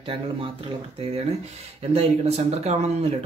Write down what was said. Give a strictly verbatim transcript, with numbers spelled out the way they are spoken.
Rectangle മാത്രമുള്ള പ്രത്യേകതയാണ്. എന്തായിരിക്കണം? സെൻറ്റർക്ക് ആവണമെന്നൊന്നുമില്ല.